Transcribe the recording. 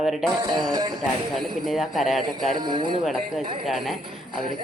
അവരുടെ ഡാൻസാണ്. പിന്നെ ആ കരകാട്ടക്കാർ 3 വിളക്ക് വെച്ചിട്ടാണ് അവർ.